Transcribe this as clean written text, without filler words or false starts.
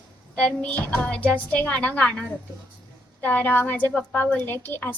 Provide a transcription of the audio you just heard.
तर मी जस्ट हे गाणं गाणार होते, तर माझे पप्पा बोलले की.